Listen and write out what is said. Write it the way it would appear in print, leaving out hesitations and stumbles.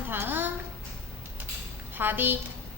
다음 body.